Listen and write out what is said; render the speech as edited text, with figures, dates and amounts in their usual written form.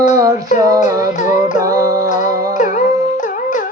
সাধনা।